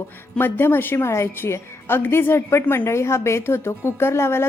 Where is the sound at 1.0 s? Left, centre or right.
Left.